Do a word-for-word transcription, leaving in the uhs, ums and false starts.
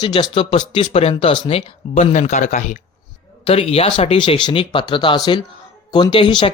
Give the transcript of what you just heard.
जास्त पस्तीसपर्यंत असणे बंधनकारक आहे. तर यासाठी शैक्षणिक पात्रता असेल कोणत्याही शाखेत.